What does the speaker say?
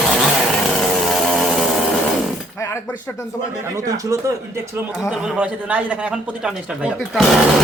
ভাই, আরেকবার স্টার্ট দেন তো ভাই, দেখি। নতুন ছিল তো, ইনটেক ছিল, নতুন তেল বলে ভরা না। এই দেখেন, এখন প্রতি টার্ন স্টার্ট ভাই। প্রতি।